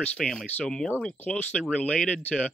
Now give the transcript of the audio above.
Family, so more closely related to